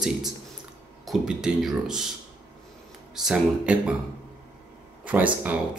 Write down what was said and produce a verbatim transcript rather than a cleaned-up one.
State could be dangerous. Simon Ekpa cries out.